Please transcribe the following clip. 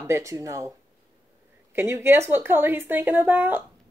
I bet you know. Can you guess what color he's thinking about?